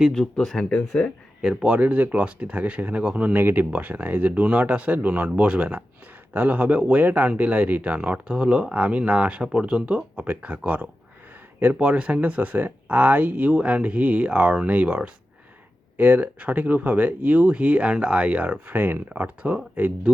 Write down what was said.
যুক্ত সেন্টেন্সে এর পরের যে ক্লজটি থাকে, সেখানে কখনো নেগেটিভ বসে না। এই যে do not আছে, do not বসবে না। তাহলে হবে "Wait until I return", অর্থ হলো আমি না আসা পর্যন্ত অপেক্ষা করো। এর পরের সেন্টেন্স আছে, "I, you and he are neighbours." এর সঠিক রূপ হবে "You, he and I are friend." অর্থ এই।